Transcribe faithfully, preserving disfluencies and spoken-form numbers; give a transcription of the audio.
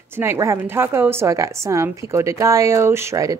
Tonight we're having tacos, so I got some pico de gallo, shredded